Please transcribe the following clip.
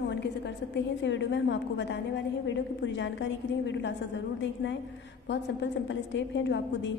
On कैसे कर सकते हैं, इस वीडियो में हम आपको बताने वाले हैं। वीडियो की पूरी जानकारी के लिए वीडियो लास्ट तक ज़रूर देखना है। बहुत simple simple step हैं जो आपको देख।